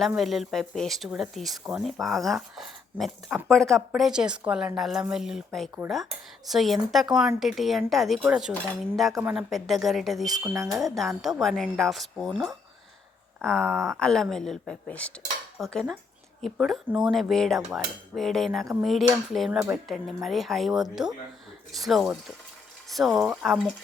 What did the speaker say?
అల్లం వెల్లుల్లిపాయ పేస్ట్ కూడా తీసుకొని బాగా అప్పటికప్పుడే చేసుకోవాలండి అల్లం వెల్లుల్లిపాయ కూడా. సో ఎంత క్వాంటిటీ అంటే అది కూడా చూద్దాం. ఇందాక మనం పెద్ద గరిటె తీసుకున్నాం కదా, దాంతో 1.5 స్పూను అల్లం వెల్లుల్లిపాయ పేస్ట్. ఓకేనా? ఇప్పుడు నూనె వేడవ్వాలి. వేడైనాక మీడియం ఫ్లేమ్లో పెట్టండి, మరీ హై వద్దు, స్లో వద్దు. సో ఆ ముక్క.